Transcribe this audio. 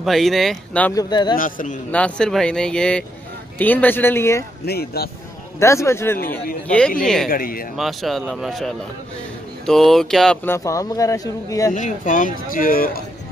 भाई ने नाम क्या बताया था? नासिर। नासिर भाई ने ये 3 बछड़े लिए? नहीं, 10। 10 बछड़े लिए। ये भी है माशाअल्लाह माशाअल्लाह। तो क्या अपना फार्म वगैरह शुरू किया? नहीं, फार्म।